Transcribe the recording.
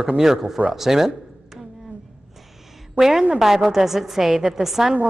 A miracle for us. Amen? Amen. Where in the Bible does it say that the sun will